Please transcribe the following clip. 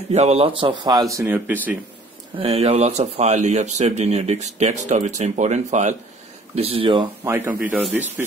You have lots of files in your PC. You have lots of files you have saved in your desktop. It's an important file. This is your My Computer, this.